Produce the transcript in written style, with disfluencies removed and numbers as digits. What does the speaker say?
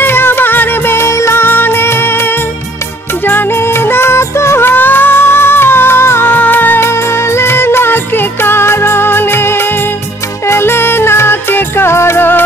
আমার মিলনে, জানি না তো এলে নাকি কারণে, এলে নাকি কারণে।